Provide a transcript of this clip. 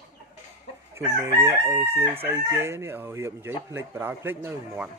ជុំមេវាអេស៊ីលស្អីគេនេះរៀបនិយាយភ្លេចបរោយភ្លេចនៅមាត់។